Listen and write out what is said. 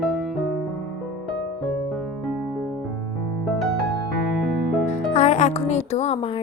আর এখন এই তো আমার